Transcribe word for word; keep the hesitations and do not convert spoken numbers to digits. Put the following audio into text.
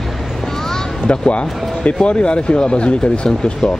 Da qua e può arrivare fino alla Basilica di Sant'Eustorgio.